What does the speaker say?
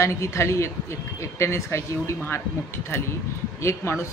आणि ती थाळी एकट्यानेच खायची, एवढी मोठी थाळी एक माणूस.